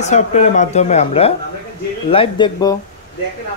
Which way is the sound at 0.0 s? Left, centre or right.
Left.